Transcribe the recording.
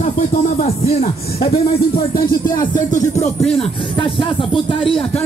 Foi tomar vacina. É bem mais importante ter acerto de propina. Cachaça, putaria, carne.